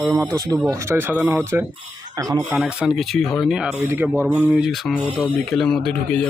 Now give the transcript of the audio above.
মাত্র শুধু বক্সটাই সাজানো হচ্ছে, এখনও কানেকশান কিছুই হয়নি। আর ওইদিকে বর্মন মিউজিক সম্ভবত বিকেলের মধ্যে ঢুকে যাবে।